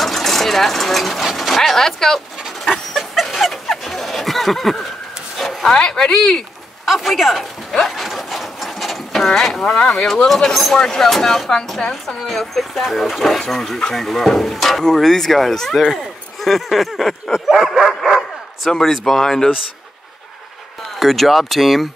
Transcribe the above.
I say that and then, all right, let's go. All right, ready? Off we go. Yep. All right, hold on. We have a little bit of a wardrobe malfunction, so I'm going to go fix that real quick. Yeah, Someone's getting tangled up. Who are these guys? They're somebody's behind us. Good job, team.